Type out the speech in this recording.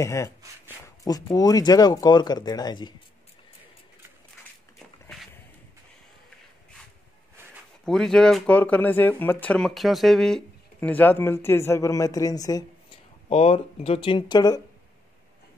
हैं उस पूरी जगह को कवर कर देना है जी। पूरी जगह को कवर करने से मच्छर मक्खियों से भी निजात मिलती है साइपरमेथ्रिन से, और जो चिंचड़।